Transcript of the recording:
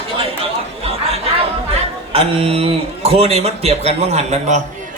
อันคู่นี้มันเปรียบกันมังหันมันบ่?